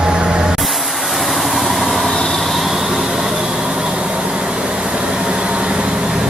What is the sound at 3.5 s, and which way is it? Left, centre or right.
Vehicle, right.